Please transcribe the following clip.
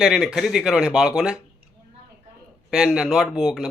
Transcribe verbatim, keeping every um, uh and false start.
એની ખરીદી કરવાની બાળકોને, પેન ને નોટબુક ને.